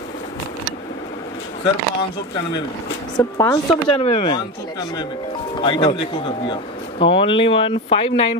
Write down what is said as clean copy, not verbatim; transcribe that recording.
Sir 595 में। Sir 595 में। 595 में आइटम देखो सर जी आप। ओनली 159।